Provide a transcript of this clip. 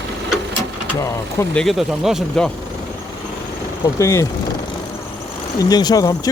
자, 콘 4개 다 잠갔습니다. 곱등이 인증샷 한번.